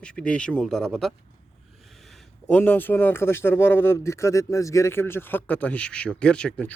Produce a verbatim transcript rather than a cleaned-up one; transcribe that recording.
Bir değişim oldu arabada. Ondan sonra arkadaşlar, bu arabada dikkat etmeniz gerekebilecek hakikaten hiçbir şey yok. Gerçekten.